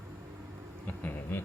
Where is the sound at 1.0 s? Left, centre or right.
Left.